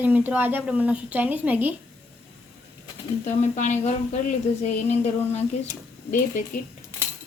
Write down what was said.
મિત્રો, આજે આપણે બનાવશું ચાઇનીઝ મેગી. તો અમે પાણી ગરમ કરી લીધું છે, એની અંદર હું નાખીશ 2 પેકેટ.